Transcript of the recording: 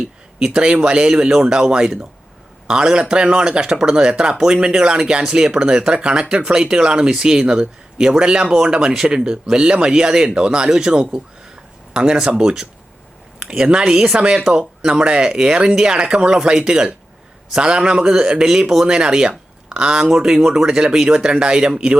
ഇത്രയും വലയിൽ വല്ലതും ഉണ്ടാവുമായിരുന്നോ? ആളുകൾ എത്ര എണ്ണമാണ് കഷ്ടപ്പെടുന്നത്, എത്ര അപ്പോയിൻമെൻറ്റുകളാണ് ക്യാൻസൽ ചെയ്യപ്പെടുന്നത്, എത്ര കണക്റ്റഡ് ഫ്ലൈറ്റുകളാണ് മിസ് ചെയ്യുന്നത്, എവിടെല്ലാം പോകേണ്ട മനുഷ്യരുണ്ട്, വല്ല മര്യാദയുണ്ടോ? ഒന്ന് ആലോചിച്ച് നോക്കൂ. അങ്ങനെ സംഭവിച്ചു. എന്നാൽ ഈ സമയത്തോ നമ്മുടെ എയർ ഇന്ത്യ അടക്കമുള്ള ഫ്ലൈറ്റുകൾ സാധാരണ നമുക്ക് ഡൽഹി പോകുന്നതിനറിയാം, അങ്ങോട്ടും ഇങ്ങോട്ടും കൂടെ ചിലപ്പോൾ 22,000.